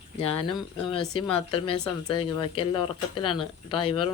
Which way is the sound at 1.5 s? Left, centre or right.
Centre.